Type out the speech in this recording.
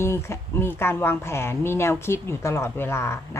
มีการวางแผนมีแนวคิดอยู่ตลอดเวลานะ